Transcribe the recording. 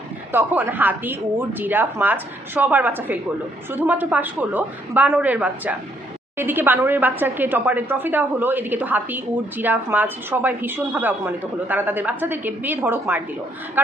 তখন হাতি, উট, জিরাফ, মাছ সবার বাচ্চা ফেল করলো, শুধুমাত্র পাশ করলো বানরের বাচ্চা। এদিকে বানরের বাচ্চাকে টপারের ট্রফি দেওয়া হলো, এদিকে তো হাতি, উট, জিরাফ, মাছ সবাই ভীষণভাবে অপমানিত হলো। তারা তাদের বাচ্চাদেরকে বেধড়ক মার দিল। কারণ